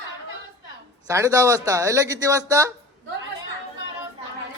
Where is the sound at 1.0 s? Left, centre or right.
Centre.